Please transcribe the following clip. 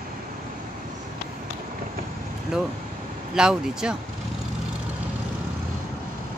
라울이죠.